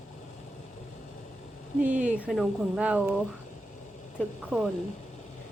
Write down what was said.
นี่ขนมของเรา ทุกคน